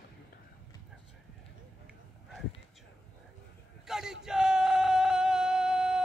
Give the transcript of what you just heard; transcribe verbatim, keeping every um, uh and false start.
कड़ी।